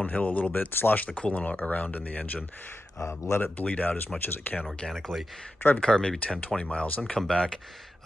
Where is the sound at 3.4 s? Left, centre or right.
Left.